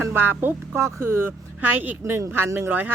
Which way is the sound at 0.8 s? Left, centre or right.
Right.